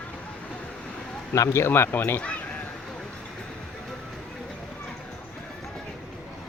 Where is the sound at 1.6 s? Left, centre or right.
Left.